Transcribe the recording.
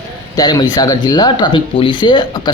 ત્યારે મહીસાગર જિલ્લા ટ્રાફિક પોલીસે.